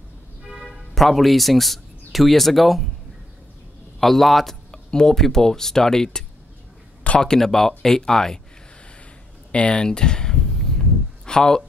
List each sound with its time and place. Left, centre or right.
0.5 s speech: centre
4.0 s a man's voice: centre
9.5 s a sound: centre